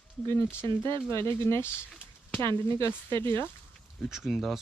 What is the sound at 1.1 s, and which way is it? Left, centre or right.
Speech, left.